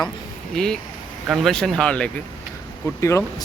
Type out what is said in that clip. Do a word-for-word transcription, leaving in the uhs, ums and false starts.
ഈ കൺവെൻഷൻ ഹാളിലേക്ക് കുട്ടികളും.